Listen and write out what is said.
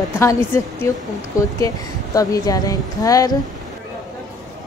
बता नहीं सकती हूँ कूद कूद के। तो अब ये जा रहे हैं घर।